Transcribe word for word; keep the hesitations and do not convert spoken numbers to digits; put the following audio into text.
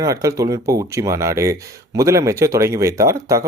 நாட்கள் தொழில்நுட்ப உச்சி மாநாடு முதலமைச்சர் தொடங்கி வைத்தார். தகவல்.